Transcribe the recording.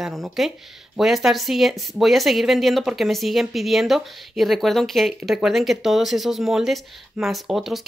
¿Ok? Voy a seguir vendiendo porque me siguen pidiendo y recuerden que todos esos moldes más otros.